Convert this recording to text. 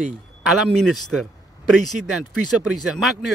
Ala minister, president, vicepresident, maakt niet.